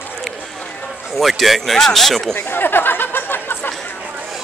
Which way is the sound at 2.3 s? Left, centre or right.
Left.